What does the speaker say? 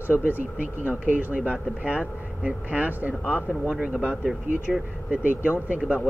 So busy thinking occasionally about the past and often wondering about their future that they don't think about what